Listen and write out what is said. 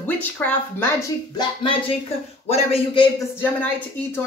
Witchcraft, magic, black magic, whatever you gave this Gemini to eat.